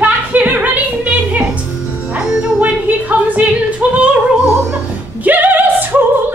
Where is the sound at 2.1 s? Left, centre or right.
Centre.